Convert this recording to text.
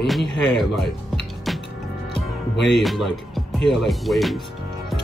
And he had like waves, like he had like waves.